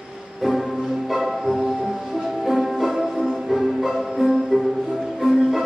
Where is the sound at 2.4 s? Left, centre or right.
Centre.